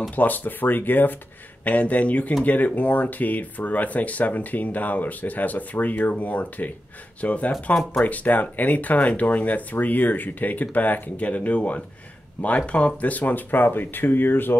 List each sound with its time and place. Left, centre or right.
0.1 s speech: left